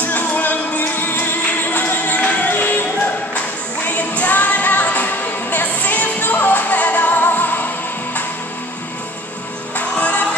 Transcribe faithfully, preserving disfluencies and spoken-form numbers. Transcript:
You and me. When you're down and out, and there seems no hope at all. But if